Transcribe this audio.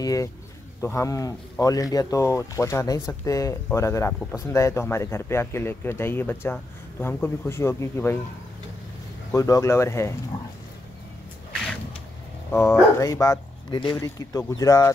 ये तो हम ऑल इंडिया तो पहुंचा नहीं सकते, और अगर आपको पसंद आए तो हमारे घर पे आके लेके जाइए बच्चा, तो हमको भी खुशी होगी कि भाई कोई डॉग लवर है। और रही बात डिलीवरी की, तो गुजरात।